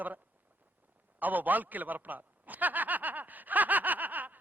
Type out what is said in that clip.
தவிர அவ வாழ்க்கையில வரப்படாது.